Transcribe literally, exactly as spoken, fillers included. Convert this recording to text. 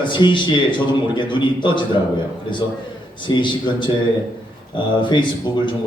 세 시에 저도 모르게 눈이 떠지더라고요. 그래서 세 시 근처에 어, 페이스북을 좀.